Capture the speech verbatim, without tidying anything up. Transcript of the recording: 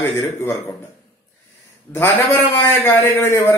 സാഹചര്യം ഇവർക്കുണ്ട്. ധനപരമായ കാര്യങ്ങളിൽ ഇവർ.